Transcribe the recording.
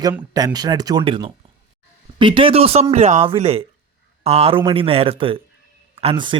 Tension അടിച്ചുകൊണ്ടിരുന്നു. പിറ്റേ ദിവസം രാവിലെ 6 മണി നേരത്ത് അൻസിൽ.